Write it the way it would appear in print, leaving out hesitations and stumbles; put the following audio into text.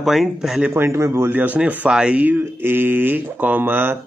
point, पहले point में बोल दिया उसने 5a,